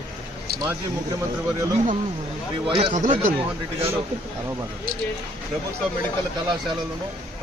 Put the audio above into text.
మాజీ ముఖ్యమంత్రి వర్యులు శ్రీ వైఎస్ జగన్మోహన్ రెడ్డి గారు ప్రభుత్వ మెడికల్ కళాశాలలను